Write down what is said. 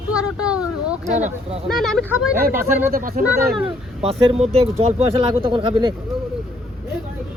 আর ওটা ও খেয়ে নেবে। না না, আমি খাবোই না। এই বাসের মধ্যে, বাসের মধ্যে, না, না, না, না। বাসের মধ্যে জল পয়সা লাগবে তখন খাবি নে।